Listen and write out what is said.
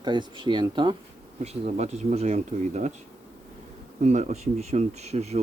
Jest przyjęta. Proszę zobaczyć, może ją tu widać. Numer 83.